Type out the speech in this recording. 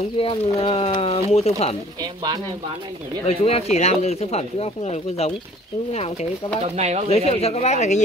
Chúng em mua thương phẩm. Em bán anh phải biết. Bởi chúng em chỉ làm được thương phẩm, chúng em không làm được con giống. Lúc nào cũng thế các bác. Giới thiệu cho các bác là cái.